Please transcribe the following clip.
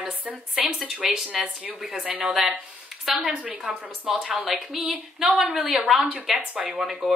In the same situation as you, because I know that sometimes when you come from a small town like me, no one really around you gets why you want to go